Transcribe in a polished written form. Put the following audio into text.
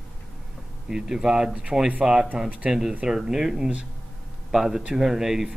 You divide the 25 times 10 to the third newtons by the 280